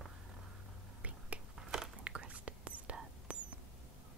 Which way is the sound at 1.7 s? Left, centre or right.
Right.